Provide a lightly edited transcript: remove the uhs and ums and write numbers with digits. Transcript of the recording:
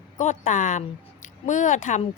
ก็ตาม เมื่อทำ